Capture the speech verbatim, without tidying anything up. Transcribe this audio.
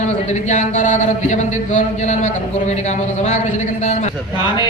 నమ. సిద్ధ విద్యాంకరాకర ద్విజవంతి ద్వోర్జల నమ. కర్పూర వేడికామోద సమాకర్షిత నమ. కామే.